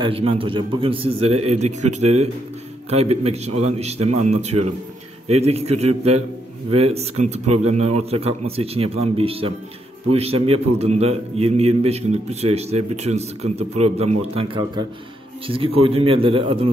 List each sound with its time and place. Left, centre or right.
0.0 s a man's voice: right